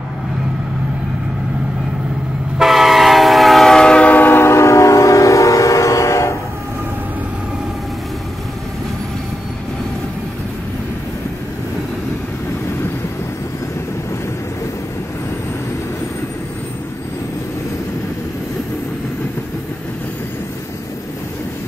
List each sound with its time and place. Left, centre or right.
2.6 s train: centre; by 6.3 s left